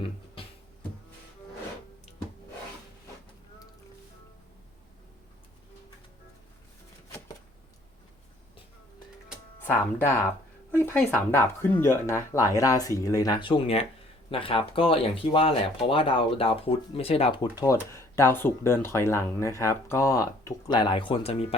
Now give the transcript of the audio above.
สามดาบเฮ้ยไพ่สามดาบขึ้นเยอะนะ หลายราศีเลยนะช่วงเนี้ยนะครับ ก็อย่างที่ว่าแหละ เพราะว่าดาวพุธไม่ใช่ดาวพุธโทษ ดาวศุกร์เดินถอยหลังนะครับ ก็ทุกหลาย ๆ คนจะมี